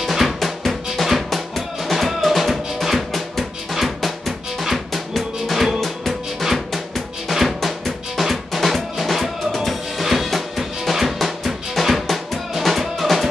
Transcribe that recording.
(no speech)